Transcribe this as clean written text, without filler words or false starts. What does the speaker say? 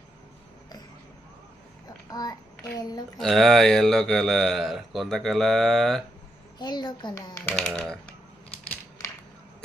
Yellow. हा, yellow colour. कोणता colour? Yellow colour. हा.